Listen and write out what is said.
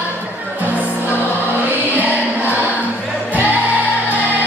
Postoji jedna.